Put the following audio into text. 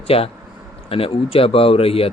અને ઊંચા ભાવ રહ્યા.